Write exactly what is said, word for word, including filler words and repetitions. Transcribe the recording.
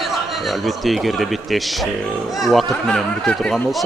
Албетте, эгерде беттеш убакыт менен бүтө турган болсо.